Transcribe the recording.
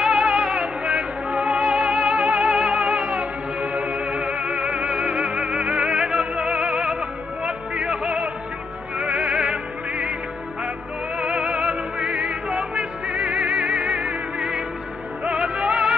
Come, then, come, then, love, what fear holds you trembling? Have done with all misgivings. The